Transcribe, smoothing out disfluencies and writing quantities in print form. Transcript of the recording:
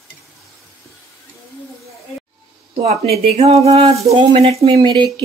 तो आपने देखा होगा 2 मिनट में मेरे।